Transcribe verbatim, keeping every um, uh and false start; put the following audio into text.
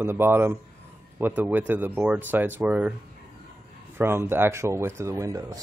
And the bottom, what the width of the board sides were from the actual width of the windows.